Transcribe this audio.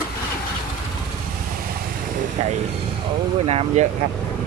ดูไก่โอ้ยน้ำเยอะครับ